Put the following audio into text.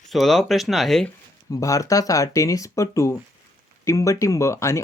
16वा प्रश्न आहे, भारताचा टेनिसपटू टिंबटिंब आणि.